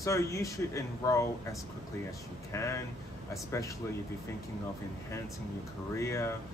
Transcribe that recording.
So you should enroll as quickly as you can, especially if you're thinking of enhancing your career.